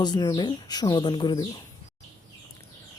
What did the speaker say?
নিয়মে সমাধান করে দেব।